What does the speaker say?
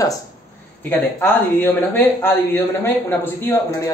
Fíjate, A dividido menos B, A dividido menos B, una positiva, una negativa.